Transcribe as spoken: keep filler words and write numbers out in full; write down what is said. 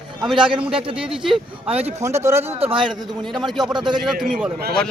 আমি রাগের মুখে একটা দিয়ে দিচ্ছি, আমি বলছি ফোনটা তোরা দেবো, তোর ভাইয়ের হাতে দেবো না। এটা আমার কি অপরাধ হয়ে গেছে তুমি বলো।